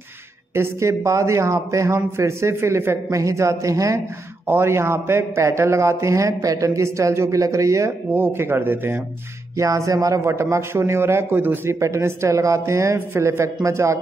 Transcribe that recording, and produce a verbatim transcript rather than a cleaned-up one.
इसके बाद यहाँ पे हम फिर से फिल इफेक्ट में ही जाते हैं और यहाँ पे पैटर्न लगाते हैं। पैटर्न की स्टाइल जो भी लग रही है वो ओके कर देते हैं। यहाँ से हमारा वाटरमार्क शो नहीं हो रहा है, कोई दूसरी पैटर्न स्टाइल लगाते हैं। फिल इफेक्ट में जा।